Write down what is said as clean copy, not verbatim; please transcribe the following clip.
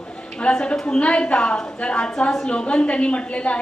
मला असं वाटतं पुन्हा एकदा जर आजचा हा स्लोगन त्यांनी म्हटलेला आहे.